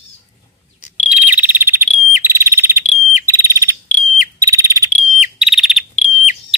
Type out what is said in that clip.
(no speech)